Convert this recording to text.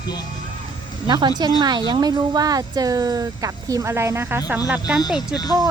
นครเชียงใหม่ยังไม่รู้ว่าเจอกับทีมอะไรนะคะสำหรับการเตะจุดโทษ